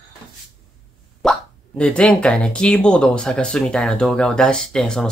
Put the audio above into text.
で、前回ね、キーボードを探すみたいな動画を出して、その